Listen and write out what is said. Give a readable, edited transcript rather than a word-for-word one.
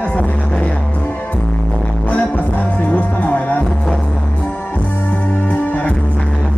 Las amigas de ella. Pueden pasar si gustan a bailar, no importa. Para que se saquen la